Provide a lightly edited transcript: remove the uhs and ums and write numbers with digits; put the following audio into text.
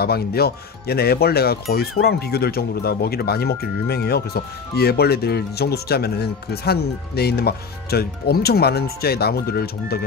나방인데요. 얘는 애벌레가 거의 소랑 비교될 정도로 다 먹이를 많이 먹기로 유명해요. 그래서 이 애벌레들 이 정도 숫자면은 그 산에 있는 막 저 엄청 많은 숫자의 나무들을 전부 다.